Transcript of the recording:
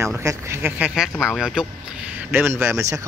Nó khác khác khác khác cái màu nhau chút. Để mình về mình sẽ.